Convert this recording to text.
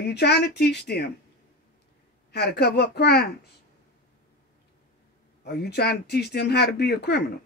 Are you trying to teach them how to cover up crimes? Are you trying to teach them how to be a criminal?